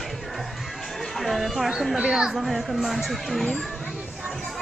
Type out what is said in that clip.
Parkını da biraz daha yakından çekeyim.